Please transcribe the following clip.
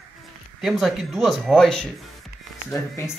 Temos aqui duas Reusch. Você deve pensar.